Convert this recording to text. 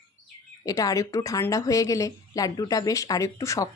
এটা আর একটু ঠান্ডা হয়ে গেলে লাড্ডুটা বেশ আর একটু শক্ত।